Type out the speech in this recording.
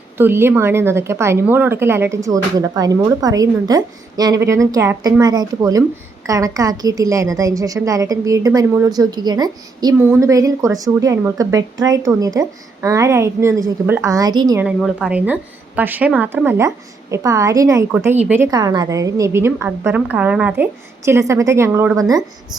തുല്യമാണ് എന്നതൊക്കെ. അപ്പോൾ അനുമോളോടൊക്കെ ലാലേട്ടൻ ചോദിക്കുന്നുണ്ട്. അപ്പോൾ അനുമോൾ പറയുന്നുണ്ട് ഞാനിവരൊന്നും ക്യാപ്റ്റന്മാരായിട്ട് പോലും കണക്കാക്കിയിട്ടില്ല എന്നത്. അതിനുശേഷം ലാലേട്ടൻ വീണ്ടും അനുമോളോട് ചോദിക്കുകയാണ്, ഈ 3 പേരിൽ കുറച്ചുകൂടി അനുമോൾക്ക് ബെറ്ററായി തോന്നിയത് ആരായിരുന്നു എന്ന് ചോദിക്കുമ്പോൾ ആര്യനെയാണ് അനുമോൾ പറയുന്നത്. പക്ഷേ മാത്രമല്ല, ഇപ്പോൾ ആര്യനായിക്കോട്ടെ ഇവർ കാണാതെ, അതായത് നെവിനും അക്ബറും കാണാതെ ചില സമയത്ത് ഞങ്ങളോട് വന്ന്